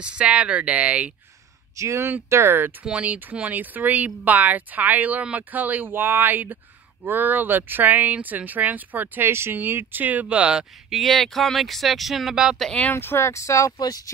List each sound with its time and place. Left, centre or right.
0.0 s speech: centre
1.8 s speech: right
2.8 s speech: right
10.9 s speech: centre
12.9 s speech: left
13.2 s speech: left